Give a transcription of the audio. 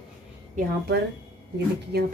यहाँ पर ये देखिए, यहाँ।